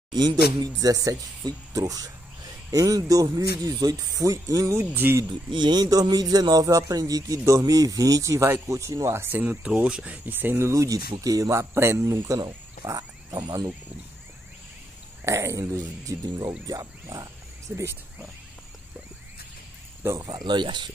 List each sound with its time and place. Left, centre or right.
0.7 s speech: right
4.9 s speech: right
5.6 s speech: right
9.1 s speech: right
9.4 s speech: right
10.7 s speech: right
11.7 s speech: right
12.8 s speech: right
15.2 s speech: right
20.1 s speech: right